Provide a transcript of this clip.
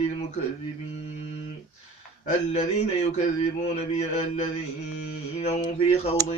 للمكذبين. الذين يكذبون الذين هم في خوض.